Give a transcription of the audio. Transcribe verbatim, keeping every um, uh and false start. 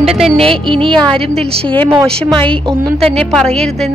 തന്നെ ഇനി ആരും ദിൽഷയെ മോശമായി ഒന്നും തന്നെ പറയരുതെന്ന്.